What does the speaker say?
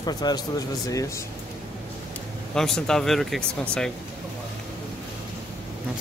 Prateleiras todas vazias. Vamos tentar ver o que é que se consegue. Não.